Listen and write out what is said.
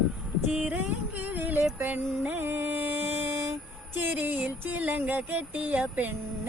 ചിറയിൻകീഴിലെ പെണ്ണേ, ചിരിയിൽ ചിലങ്ക കെട്ടിയ പെണ്ണേ.